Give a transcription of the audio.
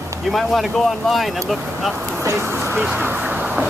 You might want to go online and look up invasive species.